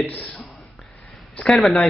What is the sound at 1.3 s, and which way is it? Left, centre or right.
Speech, centre.